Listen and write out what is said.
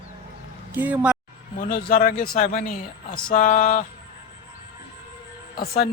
की मनोज जरांगे साहेबांनी असा असा.